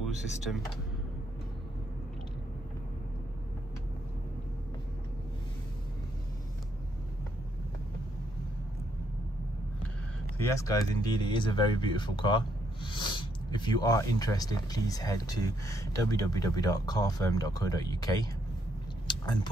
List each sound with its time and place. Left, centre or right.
0.0 s speech: centre
10.3 s speech: centre
19.0 s a sound: centre